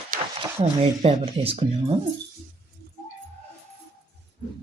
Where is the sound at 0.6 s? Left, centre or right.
Right.